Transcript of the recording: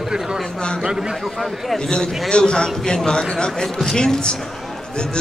Naar de microfoon. Die wil ik heel graag bekendmaken. Nou, het begint. De